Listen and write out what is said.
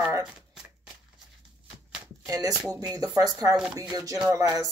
And this will be, the first card will be your generalized